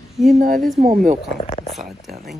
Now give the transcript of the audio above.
You know, there's more milk on the side, darling.